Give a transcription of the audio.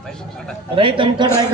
ರೈತ ಮುಖಂಡರಾಗಿ.